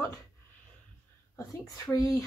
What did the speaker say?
I think, three